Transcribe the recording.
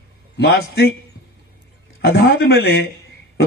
ಮಾಸ್ತಿ. ಅದಾದ ಮೇಲೆ.